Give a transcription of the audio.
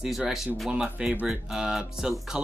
These are actually one of my favorite color.